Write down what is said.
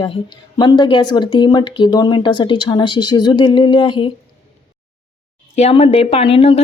आहे. मंद गॅसवरती ही मटकी 2 मिनिटांसाठी छान अशी शिजू दिलेली आहे. यामध्ये पाणी न